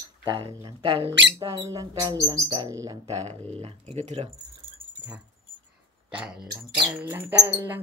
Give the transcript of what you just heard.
딸랑 딸랑 딸랑 딸랑 딸랑 딸랑. 이거 들어. 자, 딸랑 딸랑 딸랑.